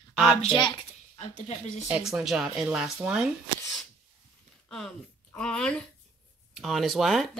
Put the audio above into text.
Object of the preposition. Excellent job. And last one. On. On is what?